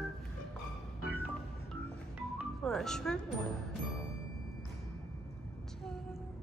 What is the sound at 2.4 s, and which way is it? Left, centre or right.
Music, centre.